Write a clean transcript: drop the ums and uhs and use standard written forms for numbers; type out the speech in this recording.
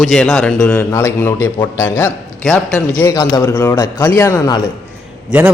பூஜையெல்லாம் 2 நாளைக்கு முன்னாடியே போட்டாங்க. கேப்டன் விஜயகாந்த் அவர்களோட கல்யாண நாள்.